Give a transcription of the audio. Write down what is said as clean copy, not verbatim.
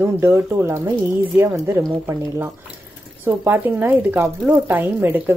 எதுவும் டர்ட்டும் இல்லாமல் ஈஸியாக வந்து ரிமூவ் பண்ணிடலாம். ஸோ பார்த்தீங்கன்னா இதுக்கு அவ்வளோ டைம் எடுக்கவே.